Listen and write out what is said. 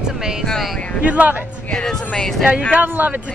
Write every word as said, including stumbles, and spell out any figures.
It's amazing. Oh, yeah. You love it. It is amazing. Yeah, you gotta love it to